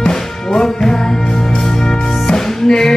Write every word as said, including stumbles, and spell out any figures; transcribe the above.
Or black Sunday.